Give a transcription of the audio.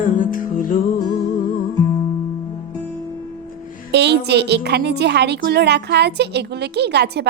এই যে এখানে যে হাঁড়িগুলো রাখা আছে এগুলোকেই গাছে।